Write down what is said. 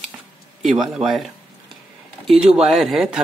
ये वाला वायर, ये जो वायर है।